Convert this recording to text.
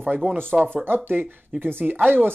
If I go into software update, you can see iOS